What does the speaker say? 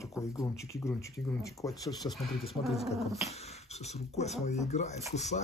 Такой игрунчик, игрунчик, игрунчик. Вот, все, все, смотрите, смотрите, как он все с рукой своей играет, кусает.